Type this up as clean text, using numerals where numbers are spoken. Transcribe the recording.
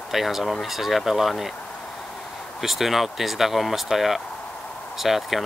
Että ihan sama missä siellä pelaa, niin pystyy nauttimaan sitä hommasta ja säätkin on.